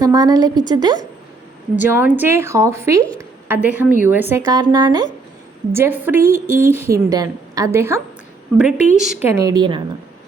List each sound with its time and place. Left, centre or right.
0.0 s a woman's voice: centre
6.2 s speech: right
6.6 s a woman's voice: centre
9.3 s a woman's voice: centre